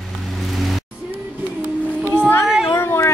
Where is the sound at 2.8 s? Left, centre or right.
Left.